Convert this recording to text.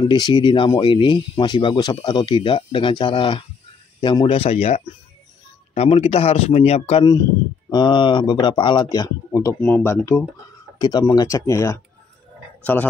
Kondisi dinamo ini masih bagus atau tidak dengan cara yang mudah saja. Namun kita harus menyiapkan beberapa alat ya untuk membantu kita mengeceknya ya. Salah